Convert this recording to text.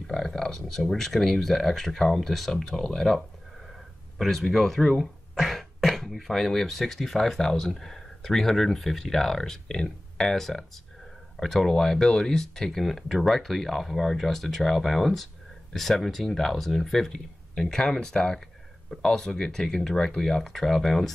65,000. So we're just going to use that extra column to subtotal that up. But as we go through, we find that we have $65,350 in assets. Our total liabilities, taken directly off of our adjusted trial balance, is $17,050. And common stock would also get taken directly off the trial balance.